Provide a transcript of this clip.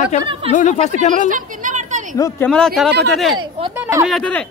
నువ్వు first camera, నువ్వు camera ఖరాబ్ అవుతుంది, అవుతుంది.